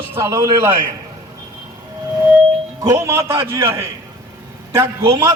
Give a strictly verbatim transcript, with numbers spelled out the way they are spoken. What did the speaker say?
चालवलेला आहे. गोमाता जी आहे, त्या गोमाता.